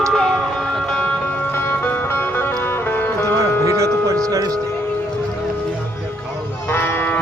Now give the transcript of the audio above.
তোমার ভিডিও তো পরিষ্কার এসছে।